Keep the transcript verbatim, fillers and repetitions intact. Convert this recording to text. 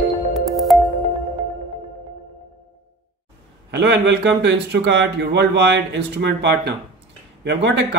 Hello and welcome to Instrukart, your worldwide instrument partner. We have got a